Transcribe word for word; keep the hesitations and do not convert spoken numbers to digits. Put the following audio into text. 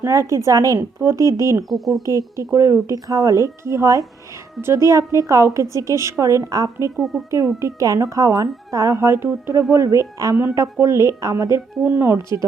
আপনারা কি জানেন প্রতিদিন কুকুরকে একটি করে রুটি খাওয়ালে কি হয়? যদি আপনি কাউকে জিজ্ঞেস করেন আপনি কুকুরকে রুটি কেন খাওয়ান, তারা হয়তো উত্তরে বলবে এমনটা করলে আমাদের পুণ্য অর্জিত।